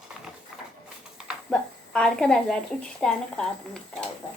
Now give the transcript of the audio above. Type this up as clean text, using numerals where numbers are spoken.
Bak, arkadaşlar, 3 tane kağıdımız kaldı.